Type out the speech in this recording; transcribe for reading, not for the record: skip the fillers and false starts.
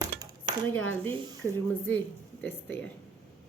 Sıra geldi kırmızı desteğe.